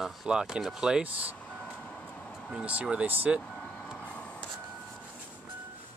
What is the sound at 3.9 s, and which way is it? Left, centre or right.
Printer, left.